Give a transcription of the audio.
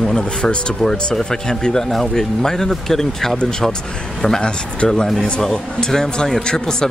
One of the first to board, so if I can't be that now, we might end up getting cabin shots from after landing as well. Today I'm flying a 777.